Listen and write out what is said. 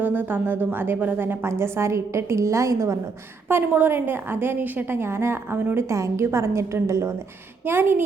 തന്നതും അതേപോലെ തന്നെ പഞ്ചസാര ഇട്ടിട്ടില്ല എന്ന് പറഞ്ഞു. അപ്പോൾ അനുമോൾ പറയുന്നുണ്ട്, അതേ അനീഷേട്ടാ, ഞാൻ അവനോട് thank you പറഞ്ഞിട്ടുണ്ടല്ലോ എന്ന്. ഞാനിനി.